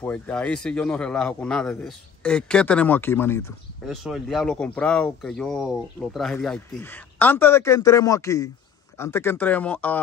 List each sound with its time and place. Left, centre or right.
0.0 s a man's voice: centre